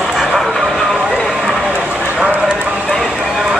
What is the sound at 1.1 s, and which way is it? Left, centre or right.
Run, centre.